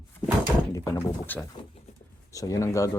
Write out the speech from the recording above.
Hindi pa nabubuksan. So yun ang gagawin.